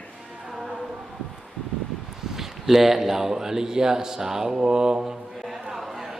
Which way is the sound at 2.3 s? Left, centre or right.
Centre.